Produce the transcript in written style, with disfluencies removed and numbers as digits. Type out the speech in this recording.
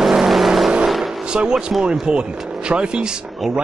So what's more important, trophies or